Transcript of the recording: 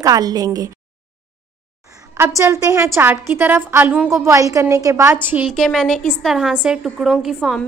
निकाल लेंगे। अब चलते हैं चाट की तरफ। आलूओं को बॉईल करने के बाद छील के मैंने इस तरह से टुकड़ों की फॉर्म।